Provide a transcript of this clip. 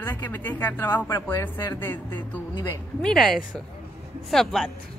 Verdad es que me tienes que dar trabajo para poder ser de tu nivel. Mira eso. Zapato.